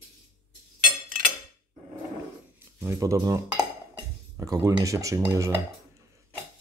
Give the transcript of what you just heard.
No i podobno, tak ogólnie się przyjmuje, że